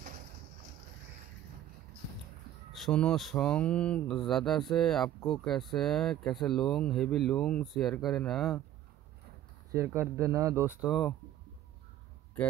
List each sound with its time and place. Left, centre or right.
2.7 s mantra: centre
9.7 s speech: centre